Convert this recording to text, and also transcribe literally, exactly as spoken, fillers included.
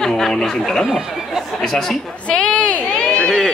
No nos enteramos. ¿Es así? Sí. Sí.